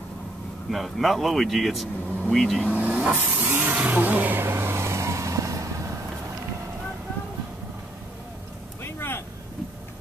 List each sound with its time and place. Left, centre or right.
0.7 s speech: centre
2.7 s vehicle: right
8.8 s vehicle: left